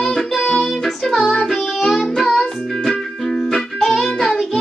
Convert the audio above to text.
Names to all the animals. In the beginning.